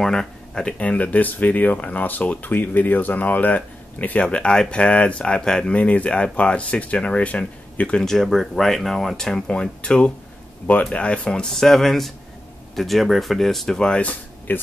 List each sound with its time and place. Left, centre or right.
0.0 s speech: centre
0.7 s speech: left
8.0 s speech: centre
11.5 s speech: centre
14.5 s speech: left